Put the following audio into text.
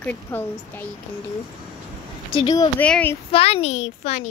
Pose that you can do to do a very funny, funny.